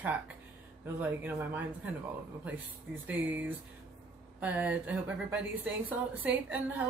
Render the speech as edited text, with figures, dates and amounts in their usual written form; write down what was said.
Track. It was like, you know, my mind's kind of all over the place these days. But I hope everybody's staying so safe and healthy.